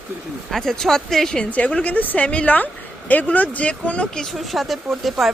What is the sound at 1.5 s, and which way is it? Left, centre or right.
Speech, left.